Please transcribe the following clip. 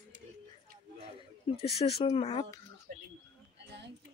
This is the map.